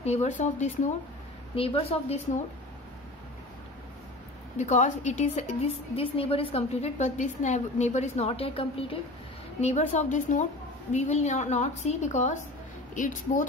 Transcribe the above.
Neighbors of this node, neighbors of this node, because it is this neighbor is completed but this neighbor is not yet completed. Neighbors of this node we will not see because it's both.